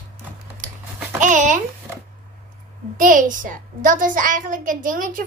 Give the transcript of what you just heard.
En deze. Dat is eigenlijk het dingetje.